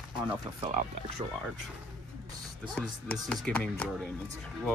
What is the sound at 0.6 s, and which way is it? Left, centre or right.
Speech, centre.